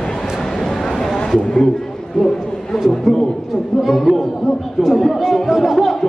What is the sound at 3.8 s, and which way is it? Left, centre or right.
Speech, centre.